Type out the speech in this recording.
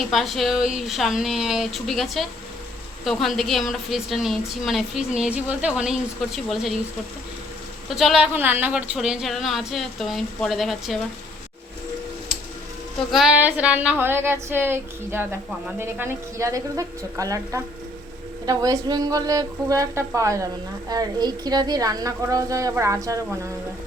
এই পাশে ওই সামনে ছুটি গেছে, তো ওখান থেকেই আমরা ফ্রিজটা নিয়েছি, মানে ফ্রিজ নিয়েছি বলতে ওখানে ইউজ করছি, বলেছে ইউজ করতে। তো চলো এখন রান্নাঘর ছড়িয়ে ছাড়ানো আছে, তো আমি পরে দেখাচ্ছি আবার। তো গ্যাস রান্না হয়ে গেছে। ক্ষীরা দেখো, আমাদের এখানে ক্ষীরা দেখে দেখছো কালারটা, এটা ওয়েস্ট বেঙ্গলে খুব একটা পাওয়া যাবে না। আর এই ক্ষীরা দিয়ে রান্না করাও যায়, আবার আচারও বানানো যায়।